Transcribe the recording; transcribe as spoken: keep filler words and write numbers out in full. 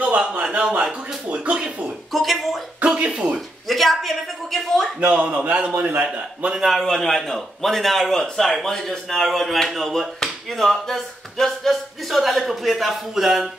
Go back, man. No, man. Cookie food. Cookie food. Cookie food? Cookie food. You can't pay me for cookie food? No, no, not no money like that. Money not run right now. Money not run. Sorry, money just not run right now. But, you know, just, just, just, this out a little plate of food and